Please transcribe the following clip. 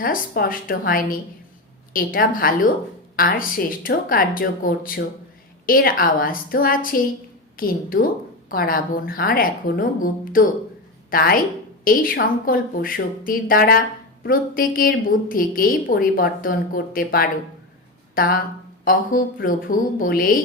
স্পষ্ট হয়নি। এটা ভালো আর শ্রেষ্ঠ কার্য করছো, এর আওয়াজ তো আছেই, কিন্তু করাবনহার এখনো গুপ্ত। তাই এই সংকল্প শক্তির দ্বারা প্রত্যেকের বুদ্ধিকেই পরিবর্তন করতে পারো। তা অহ প্রভু বলেই।